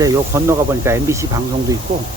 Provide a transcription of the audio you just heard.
요 건너가 보니까 MBC 방송도 있고.